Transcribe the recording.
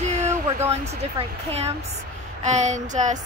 Do. We're going to different camps and